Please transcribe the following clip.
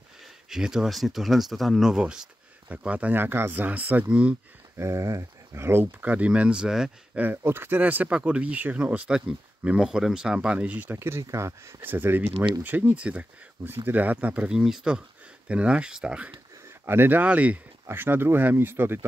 Že je to vlastně tohle ta novost, taková ta nějaká zásadní hloubka, dimenze, od které se pak odvíjí všechno ostatní. Mimochodem sám Pán Ježíš taky říká, chcete-li být moji učedníci, tak musíte dát na první místo ten náš vztah. A nedáli až na druhé místo, teď